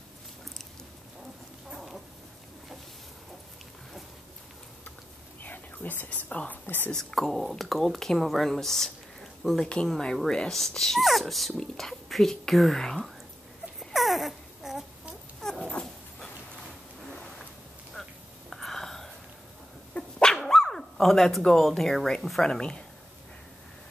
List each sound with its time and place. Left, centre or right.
1.7 s dog: centre
5.4 s speech: left
6.6 s speech: left
6.9 s speech: centre
13.7 s a sound: centre
15.4 s dog: centre
18.0 s whispering: centre
19.9 s dog: centre